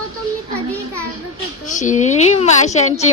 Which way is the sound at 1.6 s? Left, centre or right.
Left.